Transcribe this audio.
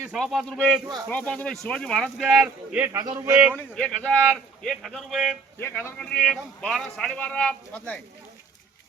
5.25 रुपये, 5.25 रुपये शिवाजी महाराज कर. 1000 रुपये, 1000, 1000 रुपये, 1000 कडे 12, 12.5.